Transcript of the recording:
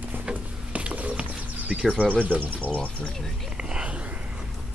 Be careful that lid doesn't fall off there, Jake.